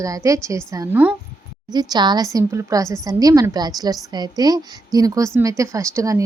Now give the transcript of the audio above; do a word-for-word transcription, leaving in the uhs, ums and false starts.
అయితే చేశాను. ఇది చాలా సింపుల్ ప్రాసెస్ అండి మన బ్యాచిలర్స్కి అయితే. దీనికోసం అయితే ఫస్ట్గా.